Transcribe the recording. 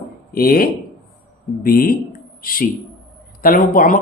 A B C। ତାହେଲେ ମୁଁ ଆମ।